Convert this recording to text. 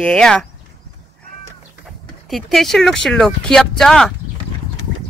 예요. 뒤태 실룩실룩 귀엽죠?